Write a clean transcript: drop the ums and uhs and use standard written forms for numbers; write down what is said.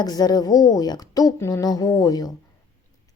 Як зареву, як тупну ногою.